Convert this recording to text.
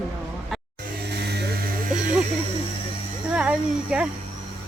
No. Mga amiga.